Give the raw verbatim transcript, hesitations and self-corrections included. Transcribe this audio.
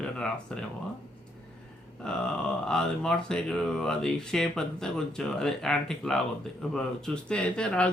రాస్తారేమో. అది motor cycle అది shape అంతా కొంచెం అదే యాంటిక్ లాగా ఉంది. చూస్తే అయితే రాజు.